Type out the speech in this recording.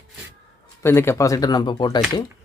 இப்போ இந்த கெப்பாசிட்டர் நம்ம போட்டாச்சு.